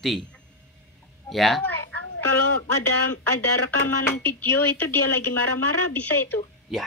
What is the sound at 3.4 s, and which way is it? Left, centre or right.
Speech, left.